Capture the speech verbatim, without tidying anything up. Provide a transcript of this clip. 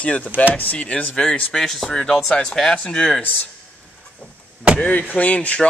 See that the back seat is very spacious for your adult-sized passengers. Very clean truck.